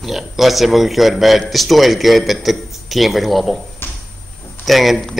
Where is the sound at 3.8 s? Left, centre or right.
Left.